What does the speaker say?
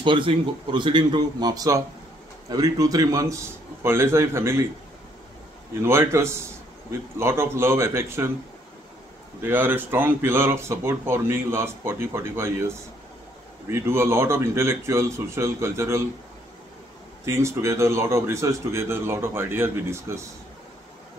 Proceeding to Mapsa, every 2-3 months, Phaldesai family invite us with lot of love, affection. They are a strong pillar of support for me last 40-45 years. We do a lot of intellectual, social, cultural things together, lot of research together, lot of ideas we discuss.